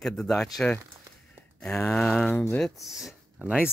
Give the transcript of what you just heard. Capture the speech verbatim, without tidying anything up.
At the dacha, and it's a nice.